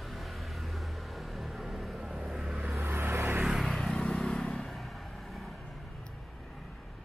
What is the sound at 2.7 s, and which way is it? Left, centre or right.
Vehicle, right.